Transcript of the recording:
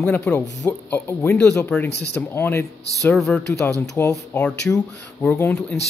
I'm gonna put a Windows operating system on it, Server 2012 R2. We're going to